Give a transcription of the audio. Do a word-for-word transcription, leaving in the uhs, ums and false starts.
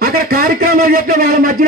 అక్కడ కార్యక్రమాలు చెప్తే వాళ్ళ మధ్యలో.